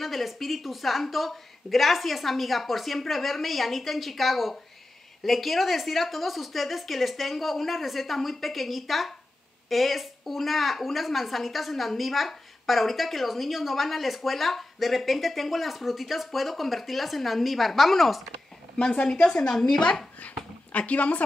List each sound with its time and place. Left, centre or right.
0.0 s a woman's voice: centre
18.8 s a woman's voice: left
20.7 s a woman's voice: left